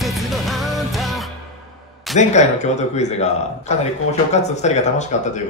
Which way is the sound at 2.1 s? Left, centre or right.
Left.